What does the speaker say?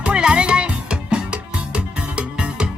คุณหลายๆ ได้ไง